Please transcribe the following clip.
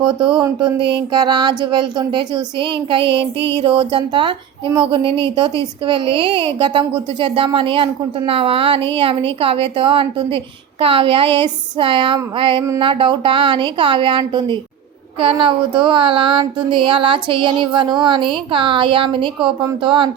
పోతూ ఉంటుంది. ఇంకా రాజు వెళ్తుంటే చూసి, ఇంకా ఏంటి ఈ రోజంతా నీ మొగుడిని నీతో తీసుకువెళ్ళి గతం గుర్తు చేద్దామని అనుకుంటున్నావా అని యామిని కావ్యతో అంటుంది. కావ్య ఎస్, ఏమన్నా డౌటా అని కావ్య అంటుంది. ఇంకా నవ్వుతూ అలా అంటుంది. అలా చెయ్యనివ్వను అని యామిని కోపంతో అంటుంది.